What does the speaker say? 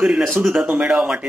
કરીને શુદ્ધ ધાતુ મેળવવા માટે.